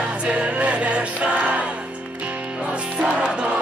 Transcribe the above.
Лежать, но все равно.